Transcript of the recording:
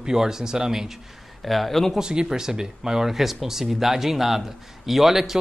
Pior, sinceramente. Eu não consegui perceber maior responsividade em nada. E olha que eu